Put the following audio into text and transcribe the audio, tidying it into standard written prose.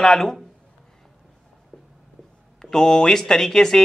बना लूं तो इस तरीके से।